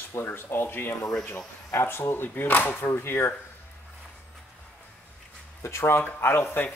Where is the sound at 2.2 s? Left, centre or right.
Left.